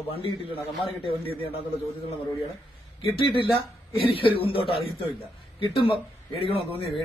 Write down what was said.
വണ്ടി കിട്ടിയില്ല, സമ്മാനം കിട്ടിയ വണ്ടി എന്ത് ചെയ്യണ്ടെന്നുള്ള ചോദ്യത്തിനുള്ള മറുപടിയാണ് കിട്ടിയിട്ടില്ല. എനിക്കൊരു കുന്തോട്ടം അറിയത്തുമില്ല. കിട്ടുമ്പം മേടിക്കണമെന്ന് തോന്നി.